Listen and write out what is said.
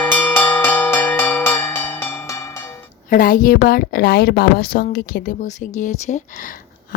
রাই এবার রায়ের বাবার সঙ্গে খেতে বসে গিয়েছে।